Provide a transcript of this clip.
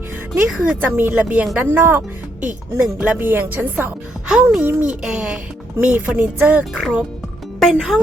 นี่คือจะมีระเบียงด้านนอกอีกหนึ่งระเบียงชั้น2ห้องนี้มีแอร์ มีเฟอร์นิเจอร์ครบ เป็นห้อง